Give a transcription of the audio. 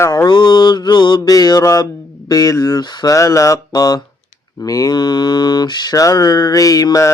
আউযু বিরাব্বিল ফালাক মিন শাররি মা।